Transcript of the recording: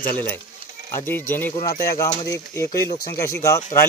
झालेला आहे. आधी जेणेकरून आता या गावामध्ये एकही लोकसंख्या अशी गावात राहिली.